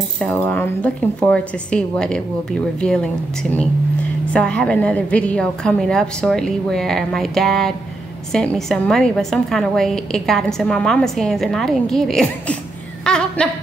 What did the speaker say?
So I'm looking forward to see what it will be revealing to me. So I have another video coming up shortly where my dad sent me some money, but some kind of way it got into my mama's hands and I didn't get it. I don't know.